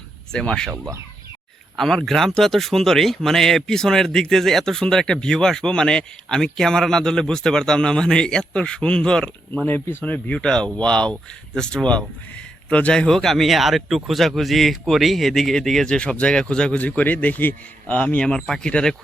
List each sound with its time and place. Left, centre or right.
0.3 s speech: centre
1.7 s a man's voice: centre
16.8 s speech: left